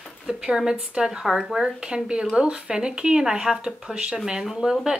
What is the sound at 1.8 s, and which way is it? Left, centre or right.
A woman's voice, centre.